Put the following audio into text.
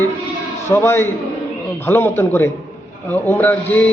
সবাই ভালো মতন করে উমরার যে।